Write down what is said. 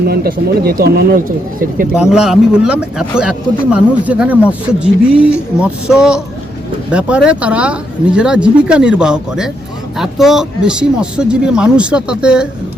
উন্নয়নটা সম্ভব না, যেহেতু অন্যান্য সেক্ষেত্রে বাংলা আমি বললাম এত 1 কোটি মানুষ যেখানে মৎস্যজীবী, মৎস্য ব্যাপারে তারা নিজেরা জীবিকা নির্বাহ করে, এত বেশি মৎস্যজীবী মানুষরা তাতে